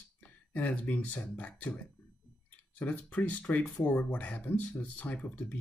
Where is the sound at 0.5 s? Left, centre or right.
Left.